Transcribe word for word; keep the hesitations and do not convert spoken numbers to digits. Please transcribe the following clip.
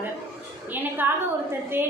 எனக்காக ஒருத்தர் தேடி.